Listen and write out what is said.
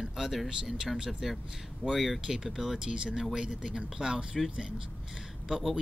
Others in terms of their warrior capabilities and their way that they can plow through things. But what we